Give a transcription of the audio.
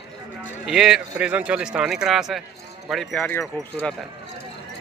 ये फ्रीजन चोलिस्तानी क्रॉस है, बड़ी प्यारी और ख़ूबसूरत है।